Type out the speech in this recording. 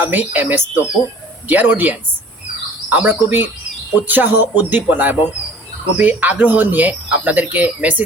আমি MS Tapu. Dear audience, আমরা খুবই উৎসাহ, উদ্দীপনা এবং খুবই আগ্রহ নিয়ে আপনাদেরকে মেসেজ।